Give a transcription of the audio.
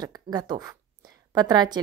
Готов. Потратили.